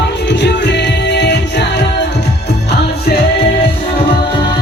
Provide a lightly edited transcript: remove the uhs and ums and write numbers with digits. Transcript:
জুড়ে যারা আছে।